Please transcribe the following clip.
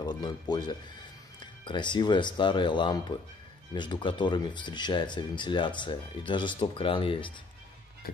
В одной позе. Красивые старые лампы, между которыми встречается вентиляция, и даже стоп-кран есть.